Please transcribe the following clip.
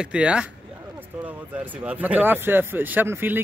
देखते हैं, हाँ? यार, बस थोड़ा बहुत, ज़ाहिर सी बात है। मतलब आप शर्म फील नहीं।